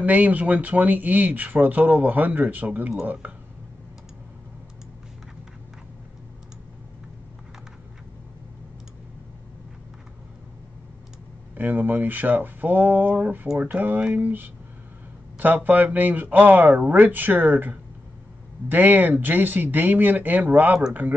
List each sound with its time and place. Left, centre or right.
0.0 s speech: right
3.2 s a sound: right
11.5 s speech: right